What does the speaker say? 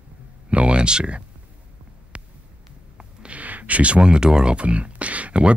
No answer. She swung the door open and wiped